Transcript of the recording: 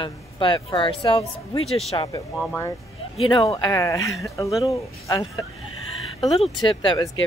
But for ourselves, we just shop at Walmart. You know, a little tip that was given.